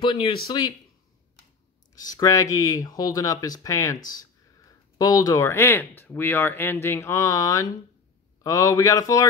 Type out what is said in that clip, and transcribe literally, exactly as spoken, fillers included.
Putting you to sleep. Scraggy holding up his pants. Boldore, and we are ending on... Oh, we got a full art.